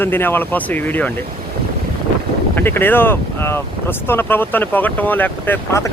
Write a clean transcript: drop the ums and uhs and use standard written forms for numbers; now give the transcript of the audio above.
తినే వాళ్ళ కోసం ఈ వీడియో అండి. అంటే ఇక్కడ ఏదో ప్రస్తుతం ఉన్న ప్రభుత్వాన్ని పొగట్టమో లేకపోతే పాత.